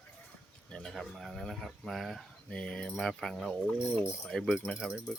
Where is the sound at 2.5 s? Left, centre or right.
Centre.